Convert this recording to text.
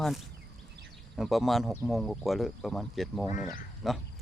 ณ 6 โมงกว่าๆหรือประมาณ 7 โมงนี่แหละเนาะ